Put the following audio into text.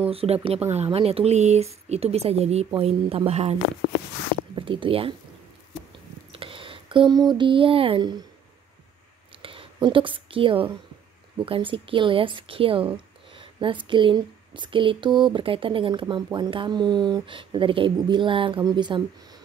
Sudah punya pengalaman ya tulis, itu bisa jadi poin tambahan. Seperti itu ya. Kemudian untuk skill, bukan skill ya, skill. Nah, skill itu berkaitan dengan kemampuan kamu. Yang tadi kayak Ibu bilang, kamu bisa